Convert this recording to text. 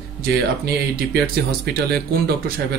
যে আপনি এই ডিপিআরসি হসপিটালে কোন ডক্টর সাহেবের